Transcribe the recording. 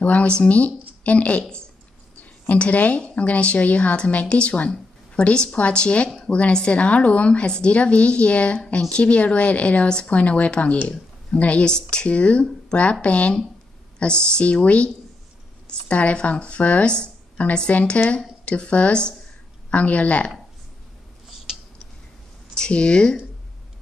The one with meat and eggs. And today, I'm going to show you how to make this one. For this project, we're going to set our loom has little V here and keep your red arrows point away from you. I'm going to use two black band, a seaweed, started from first, from the center to first on your left. 2,